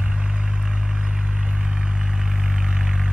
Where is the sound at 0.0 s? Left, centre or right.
Right.